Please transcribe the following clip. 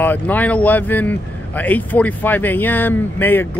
9/11, 8:45 a.m., Mayor